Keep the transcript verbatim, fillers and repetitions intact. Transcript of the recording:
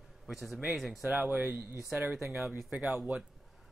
which is amazing. So that way you set everything up, you figure out what.